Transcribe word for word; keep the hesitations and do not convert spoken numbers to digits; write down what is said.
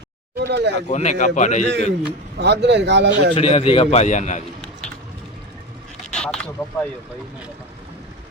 આ કોને કપા દઈ દીધો? પૂંછડી નથી કપાઈ આનાથી. પાછો કપાયો પછી.